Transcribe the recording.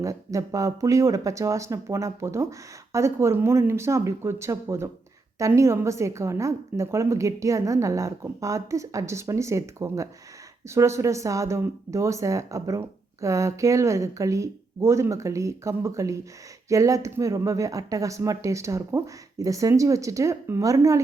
இந்த புளியோட பச்சை வாசனை போனால் போதும். அதுக்கு ஒரு 3 நிமிஷம் அப்படி கொதிச்சா போதும். தண்ணி ரொம்ப சேர்க்க வேணாம். இந்த குழம்பு கெட்டியாக இருந்தால் நல்லாயிருக்கும். பார்த்து அட்ஜஸ்ட் பண்ணி சேர்த்துக்கோங்க. சுட சுட சாதம், தோசை, அப்புறம் கேழ்வரகு களி, கோதுமை களி, கம்பு களி எல்லாத்துக்குமே ரொம்பவே அட்டகாசமாக டேஸ்ட்டாக இருக்கும். இதை செஞ்சு வச்சுட்டு மறுநாள்.